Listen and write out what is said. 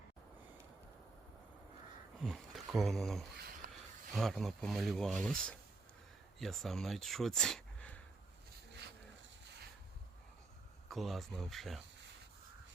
Тако воно нам гарно помалювалось. Я сам навіть в шоці. Класно вже.